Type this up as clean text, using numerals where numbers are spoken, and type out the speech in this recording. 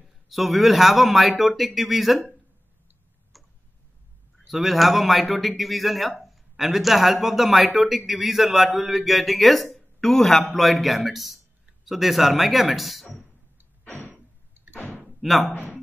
So we will have a mitotic division. So we'll have a mitotic division here, and with the help of the mitotic division, what we will be getting is two haploid gametes. So these are my gametes. Now